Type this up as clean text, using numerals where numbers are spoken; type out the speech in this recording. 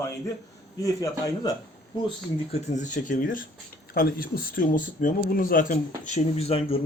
Yine fiyat aynı da bu sizin dikkatinizi çekebilir. Hani ısıtıyor mu ısıtmıyor mu? Bunun zaten şeyini bizden görmüş.